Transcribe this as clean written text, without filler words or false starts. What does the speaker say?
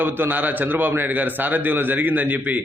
ప్రభుత్వం నారా చంద్రబాబు నాయుడు గారి సారథ్యంలో జరిగిందని చెప్పి.